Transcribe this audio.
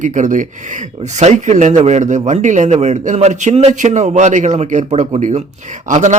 சைக்கிள்லேருந்து விழுறது, வண்டியிலேருந்து விழுறது, இந்த மாதிரி சின்ன சின்ன உபாதைகள் நமக்கு ஏற்படக்கூடியதும் அதனால்.